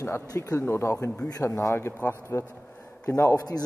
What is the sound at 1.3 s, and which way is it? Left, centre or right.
Speech, left.